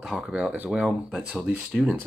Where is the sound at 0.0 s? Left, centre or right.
Centre.